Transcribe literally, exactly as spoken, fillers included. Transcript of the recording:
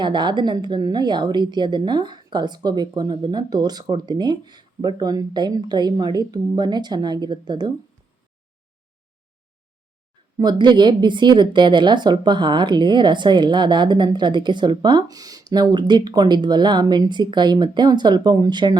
ಅದಾದ ನಂತರ ನಾನು ಯಾವ ರೀತಿ ಅದನ್ನು ಕಲಿಸ್ಕೋಬೇಕು ಅನ್ನೋದನ್ನು ತೋರಿಸ್ಕೊಡ್ತೀನಿ. ಬಟ್ ಒಂದು ಟೈಮ್ ಟ್ರೈ ಮಾಡಿ, ತುಂಬಾ ಚೆನ್ನಾಗಿರುತ್ತದು. ಮೊದಲಿಗೆ ಬಿಸಿ ಇರುತ್ತೆ ಅದೆಲ್ಲ ಸ್ವಲ್ಪ ಆರಲಿ ರಸ ಎಲ್ಲ. ಅದಾದ ನಂತರ ಅದಕ್ಕೆ ಸ್ವಲ್ಪ ನಾವು ಹುರಿದಿಟ್ಕೊಂಡಿದ್ವಲ್ಲ ಆ ಮೆಣಸಿಕಾಯಿ ಮತ್ತು ಒಂದು ಸ್ವಲ್ಪ ಹುಣ್ಸೆಹಣ್ಣು.